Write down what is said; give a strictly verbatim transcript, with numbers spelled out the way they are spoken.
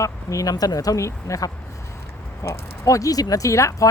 มีนำเสนอเท่านี้นะครับ ก็โอ้ยี่สิบนาทีละพอ